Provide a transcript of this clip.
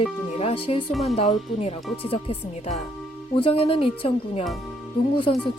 뿐이라 실수만 나올 뿐이라고 지적했습니다. 오정연은 2009년 농구선수